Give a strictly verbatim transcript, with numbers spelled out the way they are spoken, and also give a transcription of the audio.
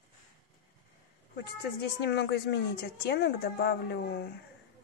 Хочется здесь немного изменить оттенок, добавлю.